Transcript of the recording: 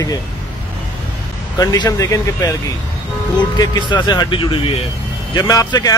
देखिए कंडीशन देखें इनके पैर की, टूट के किस तरह से हड्डी जुड़ी हुई है। जब मैं आपसे कह